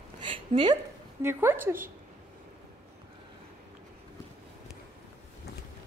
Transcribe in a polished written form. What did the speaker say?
Нет? Не хочешь?